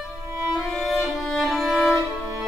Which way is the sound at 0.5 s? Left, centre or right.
Centre.